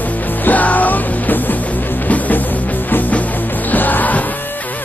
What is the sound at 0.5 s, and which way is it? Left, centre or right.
Music, left.